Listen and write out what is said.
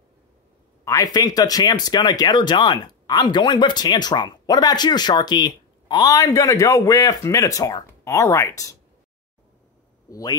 I think the champ's gonna get her done. I'm going with Tantrum. What about you, Sharky? I'm gonna go with Minotaur. All right.